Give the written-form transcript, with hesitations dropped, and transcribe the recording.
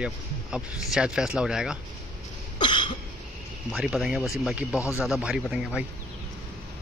अब शायद फैसला हो जाएगा। भारी पतंग है वसीम भाई की, बहुत ज़्यादा भारी पतंग है भाई।